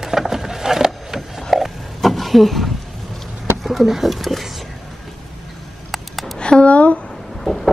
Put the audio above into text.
Okay. I'm gonna have this. Hello?